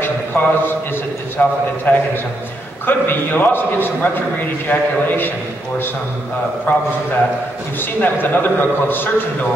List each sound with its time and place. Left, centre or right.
0.0 s a sound: left
1.4 s a man's voice: left
6.7 s a man's voice: left